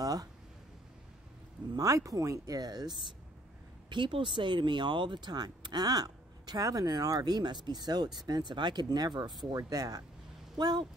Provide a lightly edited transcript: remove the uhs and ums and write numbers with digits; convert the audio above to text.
My point is, people say to me all the time, oh, traveling in an RV must be so expensive. I could never afford that. Well,